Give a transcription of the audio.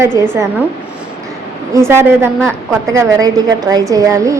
చేశాను. ఈసారి ఏదన్నా కొత్తగా వెరైటీగా ట్రై చేయాలి.